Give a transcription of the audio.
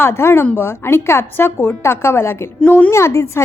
आधार number आणि captcha code टाकावा लागेल. नोंदणी आधीच.